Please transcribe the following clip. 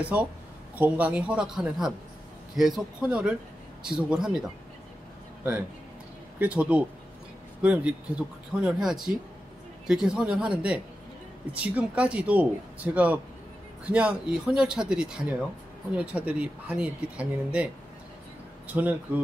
그래서 건강이 허락하는 한 계속 헌혈을 지속을 합니다. 네. 그래서 저도 그럼 이제 계속 그렇게 헌혈해야지 그렇게 해서 헌혈하는데, 지금까지도 제가 그냥 이 헌혈차들이 다녀요. 헌혈차들이 많이 이렇게 다니는데 저는 그